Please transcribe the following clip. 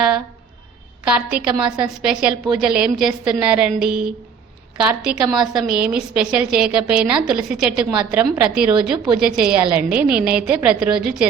కార్తీక మాసం స్పెషల్ పూజలు ఏం చేస్తున్నారండి? కార్తీక మాసం ఏమీ స్పెషల్ చేయకపోయినా తులసి చెట్టుకు మాత్రం ప్రతిరోజు పూజ చేయాలండి. నేనైతే ప్రతిరోజు.